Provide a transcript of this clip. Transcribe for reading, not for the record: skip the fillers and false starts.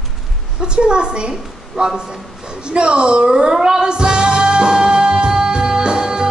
What's your last name? Robison. Noel Robison!